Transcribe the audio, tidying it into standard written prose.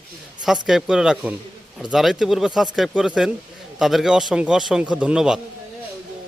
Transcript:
Subscribe করে রাখুন। আর যারা ইতিপূর্বে সাবস্ক্রাইব করেছেন তাদেরকে অসংখ্য অসংখ্য ধন্যবাদ।